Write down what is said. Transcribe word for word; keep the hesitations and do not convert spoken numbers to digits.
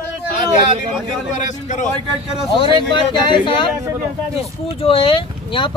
ख्वाजा अलीमुद्दीन को अरेस्ट करो। और एक बात क्या है साहब, इसको जो है यहाँ पर।